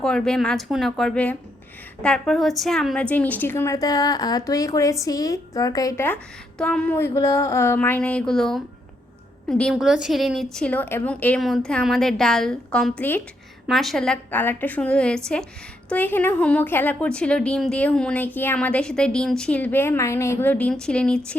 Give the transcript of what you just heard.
করবে, মাছ ভুনা করবে। তারপর হচ্ছে আমরা যে মিষ্টি কুমড়াটা তৈরি করেছি তরকারিটা, তো আম্মু ওইগুলো মাইনা এগুলো ডিমগুলো ছেড়ে নিচ্ছিল এবং এর মধ্যে আমাদের ডাল কমপ্লিট। মাশাআল্লাহ, কালারটা সুন্দর হয়েছে। তো এখানে হুমো খেলা করছিল ডিম দিয়ে, হুমো নাকি আমাদের সাথে ডিম ছিলবে, মাইনা এগুলো ডিম ছিলে নিচ্ছিল।